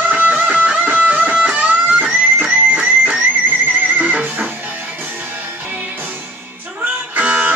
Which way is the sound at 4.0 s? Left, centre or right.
Right.